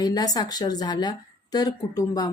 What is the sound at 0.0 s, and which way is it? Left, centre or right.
Speech, centre.